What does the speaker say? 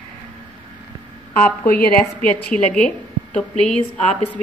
आपको ये रेसिपी अच्छी लगे तो प्लीज़ आप इस